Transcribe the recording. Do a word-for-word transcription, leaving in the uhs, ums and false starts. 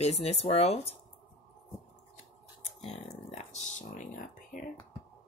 Business World. And that's showing up here.